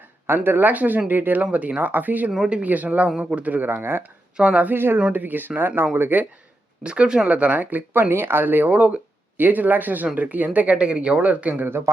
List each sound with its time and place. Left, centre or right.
0.3 s speech: right
1.4 s speech: right
2.3 s speech: centre
2.6 s speech: right
4.4 s speech: centre
4.6 s speech: right
4.9 s speech: right
6.8 s speech: centre